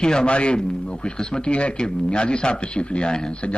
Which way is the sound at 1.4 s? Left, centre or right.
Left.